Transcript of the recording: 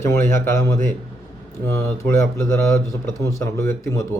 त्याच्यामुळे ह्या काळामध्ये थोडे आपलं जरा जसं प्रथम स्थान आपलं व्यक्तिमत्व.